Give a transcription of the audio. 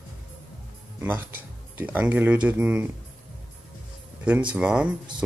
Macht die angelöteten Pins warm.